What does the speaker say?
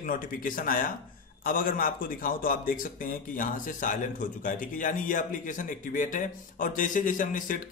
Notification आया। अब अगर मैं आपको दिखाऊं तो आप देख सकते हैं कि यहाँ से साइलेंट हो चुका है, ठीक है, यानी ये एप्लीकेशन एक्टिवेट है। और जैसे जैसे हमने सेट